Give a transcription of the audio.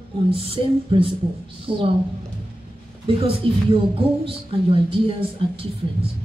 On same principles. Because if your goals and your ideas are different,